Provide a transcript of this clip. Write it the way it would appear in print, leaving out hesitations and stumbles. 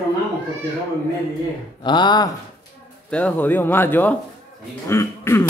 Tronamos porque solo en medio llega. Ah, te has jodido más yo.